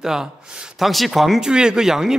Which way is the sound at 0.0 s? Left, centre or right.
Centre.